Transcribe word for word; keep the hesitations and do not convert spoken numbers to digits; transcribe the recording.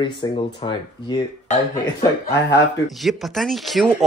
Single time. ये I hate, like I have to. ये पता नहीं क्यों।